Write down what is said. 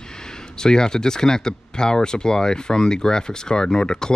So you have to disconnect the power supply from the graphics card in order to